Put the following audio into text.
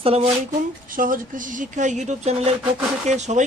আসসালামু আলাইকুম। সহজ কৃষি শিক্ষা ইউটিউব চ্যানেলের পক্ষ থেকে সবাই।